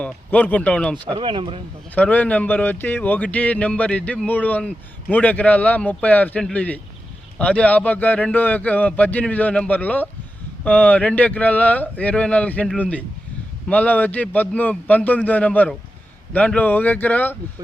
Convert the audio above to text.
కోరుకుంటా ఉన్నాం sir. Survey number వచ్చి 1 నెంబర్ ఇది 3 ఎకరాల 36 సెంట్లు ఇది. అదే ఆ పక్క 18వ నెంబర్లో 2 ఎకరాల 24 సెంట్లు ఉంది. మళ్ళా వచ్చి 19వ నెంబరు దాంట్లో 1 ఎకరా.